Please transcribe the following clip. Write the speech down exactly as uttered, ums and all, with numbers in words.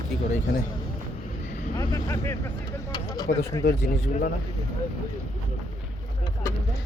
কি করে এখানে? কত সুন্দর জিনিসগুলো না।